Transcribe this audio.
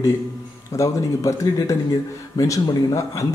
டே, அதாவது நீங்கள் பர்த்டே டேட்டை நீங்கள் மென்ஷன் பண்ணிங்கன்னா அந்த